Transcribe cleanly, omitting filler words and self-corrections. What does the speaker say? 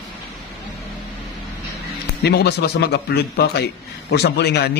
Di mo ko basta-basta mag-upload pa kay, for example, ingani.